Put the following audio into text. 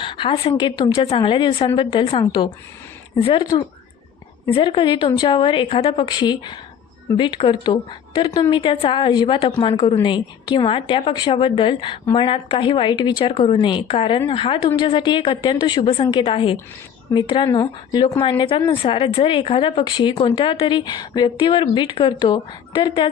हा संकेत तुमच्या चांगल्या दिवसांबद्दल सांगतो. जर कधी तुमच्यावर एखादा पक्षी बीट करतो तर तुम्ही त्याचा अजिबात अपमान करू नये किंवा त्या पक्षाबद्दल मनात काही वाईट विचार करू नये, कारण हा तुमच्यासाठी एक अत्यंत शुभ संकेत आहे. मित्रांनो, लोकमान्यतानुसार जर एखादा पक्षी कोणत्या तरी व्यक्तीवर बीट करतो तर त्या